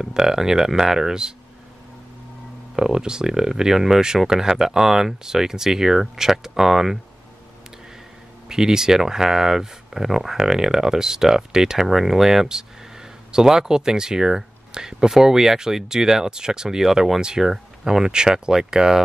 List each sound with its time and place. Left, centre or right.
0.0 s speech: centre
2.7 s speech: centre
8.5 s speech: centre